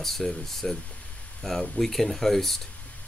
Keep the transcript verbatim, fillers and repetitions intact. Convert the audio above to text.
Servers. So uh, we can host.